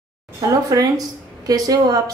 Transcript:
Hello friends, कैसे हो आप?